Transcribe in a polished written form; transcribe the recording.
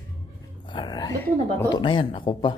Alright. Luto na ba to? Luto na yan. Ako pa.